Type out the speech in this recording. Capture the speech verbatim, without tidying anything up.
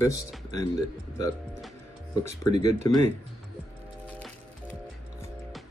And it, that looks pretty good to me.